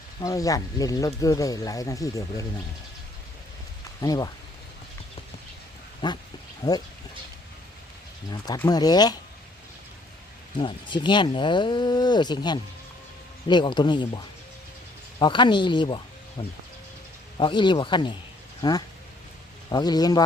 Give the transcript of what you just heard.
โอ้ย ย่านเล่นรถอยู่ได้หลายนาทีเดียวเลยพี่น้อง อันนี้บ่ มา เฮ้ย งามกัดมือเด้ นี่ซิกแฮนด์ เออ ซิกแฮนด์ เลขออกตัวนี้อยู่บ่ ออกคันนี้อีหลีบ่ ออกอีหลีบ่คันนี้ ฮะ ออกอีหลีแม่นบ่